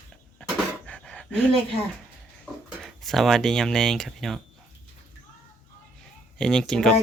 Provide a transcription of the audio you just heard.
นี่เลยค่ะ สวัสดียามแลงครับพี่น้อง เฮ็ดหยังกินก็